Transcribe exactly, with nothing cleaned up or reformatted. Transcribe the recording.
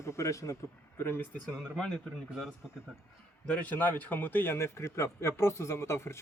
Поперечина переміститься на нормальний турнік, зараз поки так. До речі, навіть хомути я не вкріпляв. Я просто замотав.